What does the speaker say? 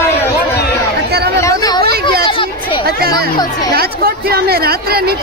અત્યારે અમે બધું ભૂલી ગયા છીએ. અત્યારે રાજકોટથી અમે રાત્રે.